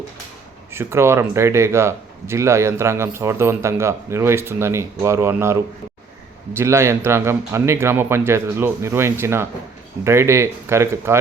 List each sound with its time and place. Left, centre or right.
0.7 s speech: centre